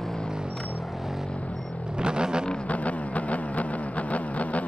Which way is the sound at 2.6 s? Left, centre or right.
Left.